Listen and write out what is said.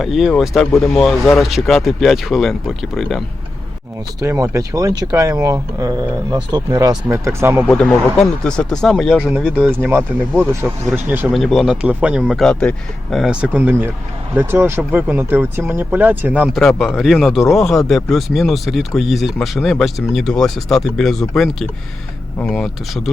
І ось так будемо зараз чекати 5 хвилин, поки пройдемо. От, стоїмо 5 хвилин, чекаємо. Наступний раз ми так само будемо виконувати все те саме. Я вже на відео знімати не буду, щоб зручніше мені було на телефоні вмикати секундомір. Для цього, щоб виконати ці маніпуляції, нам треба рівна дорога, де плюс-мінус рідко їздять машини. Бачите, мені довелося стати біля зупинки. От, що дуже